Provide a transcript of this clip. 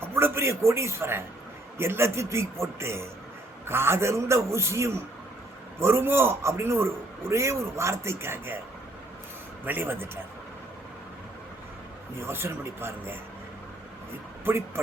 அவ்வளோ பெரிய கோடீஸ்வரன் எல்லாத்தையும் தூக்கி போட்டு காதர்ந்த ஊசியும் வருமோ அப்படின்னு ஒரே ஒரு வார்த்தைக்காக வெளியே வந்துட்டார். நீ யோசனை பண்ணி பாருங்க, இப்படிப்பட்ட.